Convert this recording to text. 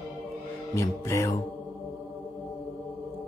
Mi empleo.